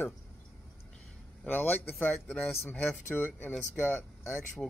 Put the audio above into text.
And I like the fact that it has some heft to it and it's got actual